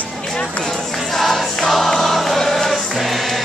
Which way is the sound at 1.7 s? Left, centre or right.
Centre.